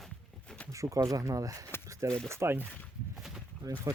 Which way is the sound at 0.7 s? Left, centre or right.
Right.